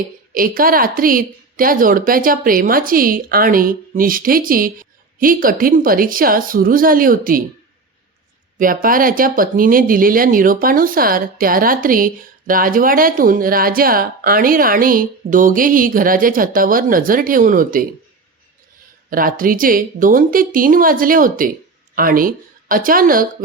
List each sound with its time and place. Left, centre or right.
0.3 s speech: right
8.5 s speech: right
19.1 s speech: right